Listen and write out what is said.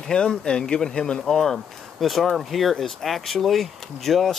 Him and given him an arm. This arm here is actually just